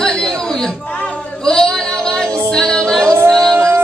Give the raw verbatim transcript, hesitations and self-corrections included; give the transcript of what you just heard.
Alléluia. Oh, alabanza, alabanza, alabanza.